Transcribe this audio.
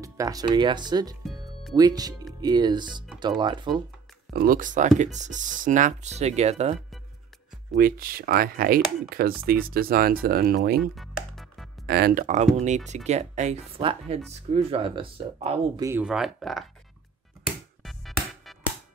Battery acid, which is delightful. It looks like it's snapped together, which I hate because these designs are annoying. And I will need to get a flathead screwdriver, so I will be right back.